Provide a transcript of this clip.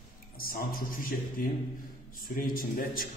Santrifüj ettiğim süre içinde çıkan.